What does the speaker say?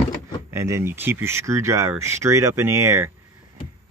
And then you keep your screwdriver straight up in the air.